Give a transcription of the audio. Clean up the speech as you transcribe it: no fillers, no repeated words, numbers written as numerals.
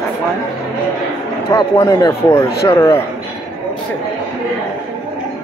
One. Pop one in there for her. Shut her up.